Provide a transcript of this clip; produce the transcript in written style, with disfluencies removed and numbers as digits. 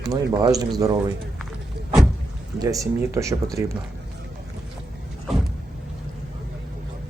Ну і багажник здоровий. Для сім'ї то, що потрібно.